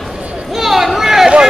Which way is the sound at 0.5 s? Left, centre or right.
Centre.